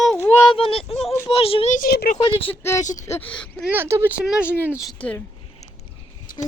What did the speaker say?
Ого, вони, ну, о боже, вони тільки проходять, ну, таблицю множення на 4.